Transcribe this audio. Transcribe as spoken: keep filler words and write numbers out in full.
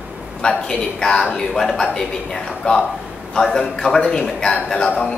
บัตร credit card หรือว่าบัตรเดบิตเนี่ยครับก็เขาจะเขาก็จะมีเหมือนกัน แต่เราต้อง